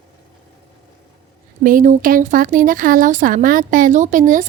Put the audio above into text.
เมนูแกงฟักนี้นะคะ เราสามารถแปรรูปเป็นเนื้อ